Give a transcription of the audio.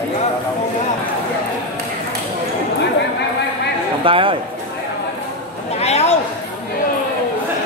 Trọng tài ơi. Tài không?